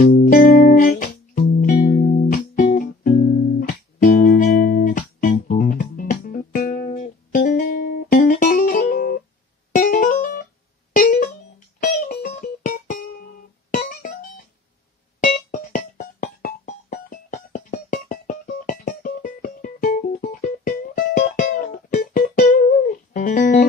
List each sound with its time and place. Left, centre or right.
0.0 s music: left